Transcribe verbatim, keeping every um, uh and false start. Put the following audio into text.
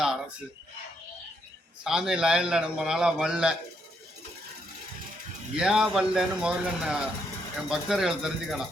அரசு சாமி லைனில் ரொம்ப நாளாக வரல. ஏன் வரலன்னு முதல்ல நான் என் பக்தர்கள் தெரிஞ்சுக்கணும்.